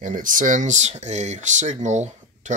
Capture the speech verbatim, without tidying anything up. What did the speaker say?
And it sends a signal to